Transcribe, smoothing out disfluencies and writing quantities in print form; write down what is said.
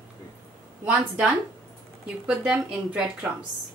Once done, you put them in breadcrumbs.